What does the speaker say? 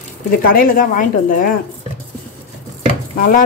இது கடையில் தான் வாங்கிட்டு வந்தேன். நல்லா.